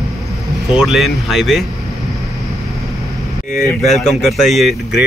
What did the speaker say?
4 lane highway welcome करता है ये ग्रेट।